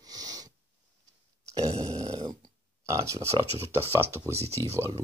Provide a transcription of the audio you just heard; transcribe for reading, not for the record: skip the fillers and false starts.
Anzi un approccio tutt'affatto positivo.